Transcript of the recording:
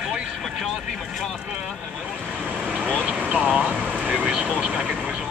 Boyce, McCarthy, MacArthur, and towards Barr, who is forced back into his own.